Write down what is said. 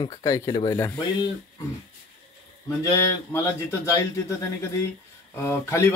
काय केलं बैला? बैल म्हणजे मला जिथं जाईल तिथं त्यांनी कधी खाली.